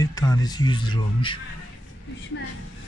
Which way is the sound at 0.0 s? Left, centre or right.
Centre.